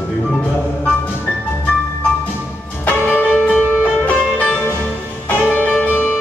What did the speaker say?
Goodbye.